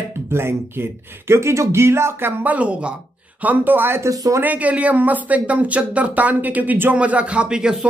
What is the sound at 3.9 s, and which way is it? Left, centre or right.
Speech, right.